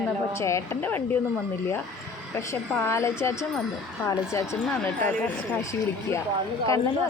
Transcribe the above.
അപ്പോൾ ചേട്ടന്റെ വണ്ടിയൊന്നും വന്നില്ല, പക്ഷെ പാലച്ചാച്ചൻ വന്നു. പാലച്ചാച്ചൻ എന്നാണ് കേട്ടോ കാശി വിളിക്കുക. കണ്ണനും.